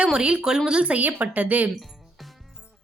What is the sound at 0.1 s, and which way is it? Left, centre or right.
Speech, right.